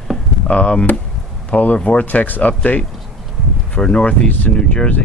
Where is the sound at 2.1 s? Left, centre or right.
Left.